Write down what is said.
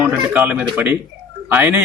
రెడ్డి కాళ్ళ మీద పడి ఆయనే.